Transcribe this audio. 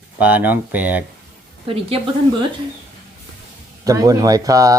ป่าหนองแปก เพิ่นนี่เก็บบ่ทันเบิด ตำบลห้วยข่า